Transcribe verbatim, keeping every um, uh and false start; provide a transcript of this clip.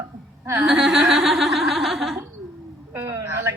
เออนั่นแหละ.